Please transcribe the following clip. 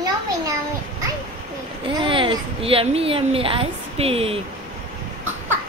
Yummy, yummy ice cream. Yes, yummy yummy ice pick.